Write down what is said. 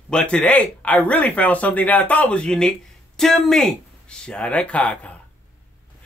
But today, I really found something that I thought was unique to me. Shadakaka.